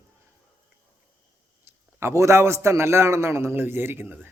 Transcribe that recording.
അബോധാവസ്ഥ നല്ലതാണെന്നാണോ നിങ്ങൾ വിചാരിക്കുന്നത്?